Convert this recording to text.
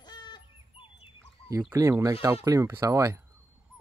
E o clima, como é que tá o clima, pessoal? Olha.